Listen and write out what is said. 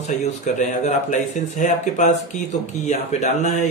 सा यूज कर रहे हैं। अगर आप लाइसेंस है आपके पास की तो की यहाँ पे डालना है।